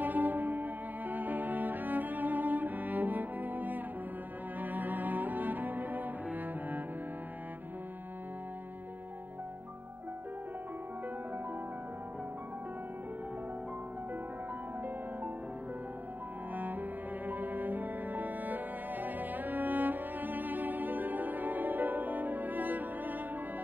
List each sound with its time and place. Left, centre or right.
0.0 s cello: right
16.5 s cello: right
17.3 s music: right